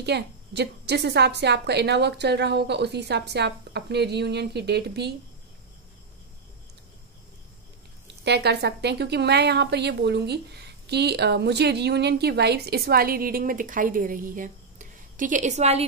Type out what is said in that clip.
है, जिस हिसाब से आपका इनर वर्क चल रहा होगा उसी हिसाब से आप अपने रीयूनियन की डेट भी तय कर सकते हैं, क्योंकि मैं यहाँ पर ये बोलूंगी कि मुझे रीयूनियन की वाइब्स इस वाली रीडिंग में दिखाई दे रही है, ठीक है। इस वाली।